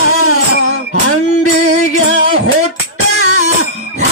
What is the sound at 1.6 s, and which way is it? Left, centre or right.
Music, left.